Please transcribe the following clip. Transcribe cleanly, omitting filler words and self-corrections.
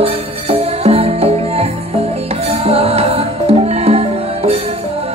Tidak curiga.